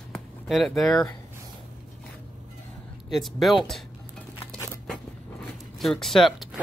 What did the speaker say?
in it there. It's built to accept.